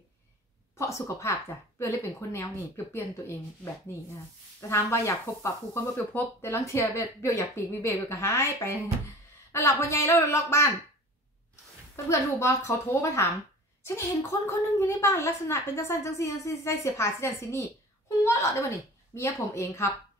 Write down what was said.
เพราะสุขภาพจ้ะ เปรี้ยวเลยเป็นคนแนวนี้ เปรี้ยวเปลี่ยนตัวเองแบบนี้นะ แต่ถามว่าอยากพบปะผู้คนบ่ เปรี้ยวพบ แต่ลางเทื่อเปรี้ยวอยากปลีกวิเวก เปรี้ยวก็หายไป นั่นล่ะ พ่อใหญ่ลาวล็อกบ้าน เพื่อนๆ รู้บ่ เขาโทรมาถาม ฉันเห็นคนคนหนึ่งอยู่ในบ้าน ลักษณะเป็นจังซั่นจังซี่จังซี่ ใส่เสื้อผ้าสีนั้นสีนี้ หัวเราะได้บ่นี่ เมียผมเองครับ